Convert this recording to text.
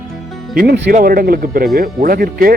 இன்னும் சில வருடங்களுக்கு பிறகு உலகிற்கே